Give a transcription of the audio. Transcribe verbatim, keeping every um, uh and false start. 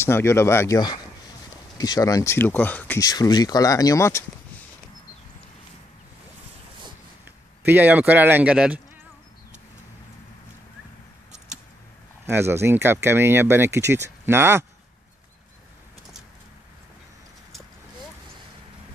Nehogy odavágja kis aranyciluka, kis fruzsika lányomat. Figyelj, amikor elengeded! Ez az, inkább keményebben egy kicsit. Na!